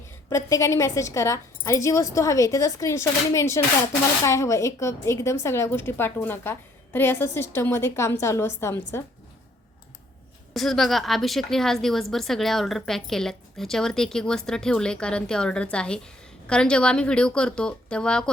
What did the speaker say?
प्रत्येकाने मेसेज करा आणि जी वस्तू हवी आहे त्याचा स्क्रीनशॉट आणि मेन्शन करा तुम्हाला काय हवं. एकदम सगळ्या गोष्टी पाठवू नका. तर हे असं सिस्टममध्ये काम चालू असतं आमचं. तसंच बघा, अभिषेकने आज दिवसभर सगळ्या ऑर्डर पॅक केल्यात. ह्याच्यावरती एक एक वस्त्र ठेवलं आहे, कारण ते ऑर्डरचं आहे. कारण जेव्हा आम्ही व्हिडिओ करतो तेव्हा.